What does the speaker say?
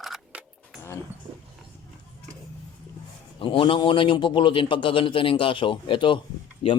Yan. Ang unang-una niyong pupulutin pagka ganito na yung kaso, ito, yung